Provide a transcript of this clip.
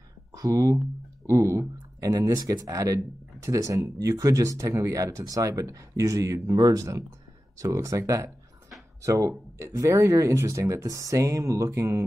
Ku, u, and then this gets added to this. And you could just technically add it to the side, but usually you'd merge them. So it looks like that. So very, very interesting that the same looking